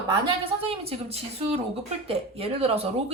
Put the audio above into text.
만약에 선생님이 지금 지수 로그 풀 때 예를 들어서 로그